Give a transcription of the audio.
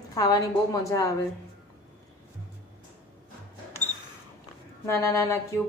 ખાવાની બહુ મજા આવે. નાના નાના ક્યુબ.